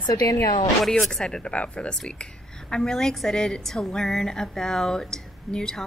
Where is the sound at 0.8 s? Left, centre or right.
Centre.